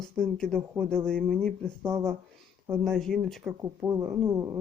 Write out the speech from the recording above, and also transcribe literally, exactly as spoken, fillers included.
Рослинки доходили, і мені прислала одна жіночка, купила, ну,